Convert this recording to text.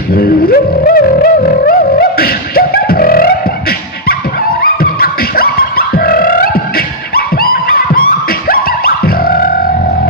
(no speech)